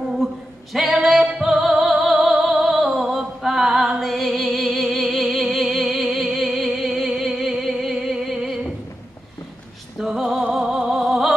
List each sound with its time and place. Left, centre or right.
0.7 s music: centre
9.9 s music: centre